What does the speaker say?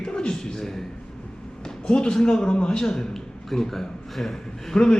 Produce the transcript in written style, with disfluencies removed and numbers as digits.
떨어질 수 있어요. 네. 그것도 생각을 한번 하셔야 되는 거예요. 그니까요. 네. 그러면.